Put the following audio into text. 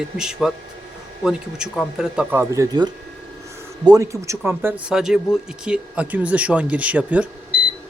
70 watt 12,5 ampere tekabül ediyor. Bu 12,5 amper sadece bu iki akümüze şu an giriş yapıyor.